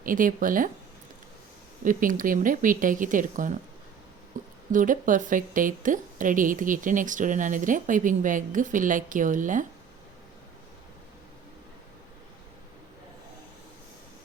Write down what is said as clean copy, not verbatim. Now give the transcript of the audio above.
ಇದೇ ಪೋಲೆ whipping ಕ್ರೀಮ್ರೆ beet ಹಾಕಿ ತೆರ್ಕೊನು. ದೂಡೆ perfect ಐತು, ready ಐತು Kittu. Next ನಾನಿದ್ರೆ piping bag fill ಹಾಕಿಯೋಲ್ಲ.